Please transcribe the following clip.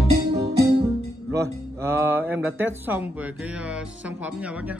Rồi, em đã test xong về cái sản phẩm nha bác nhé.